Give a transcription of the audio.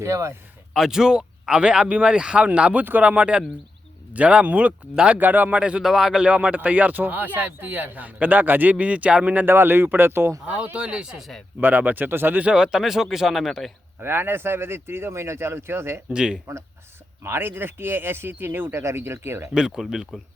કહેવાય છે. હજુ હવે આ બીમારી હાવ નાબૂદ કરવા માટે, આ જરા મૂળ દાગ કાઢવા માટે શું દવા આગળ લેવા માટે તૈયાર છો? હા સાહેબ, તૈયાર છે અમે. કદાચ હજી બીજી 4 મહિના દવા લેવી પડે તો? હા, તો લેશે સાહેબ. બરાબર છે. તો સાધુ સાહેબ, હવે તમે શું કહેશો આના માટે? હવે આને સાહેબ હજી ત્રીજો મહિનો ચાલુ થયો છે. પણ મારી દ્રષ્ટિએ 80થી 90% રિઝલ્ટ કહેવાય. બિલકુલ બિલકુલ.